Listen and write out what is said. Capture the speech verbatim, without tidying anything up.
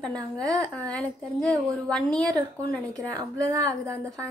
பண்ணாங்க. எனக்கு தெரிஞ்ச ஒரு ஒன் இயர் இருக்கும்னு நினைக்கிறேன். அவ்வளோதான் ஆகுது அந்த ஃபேன்.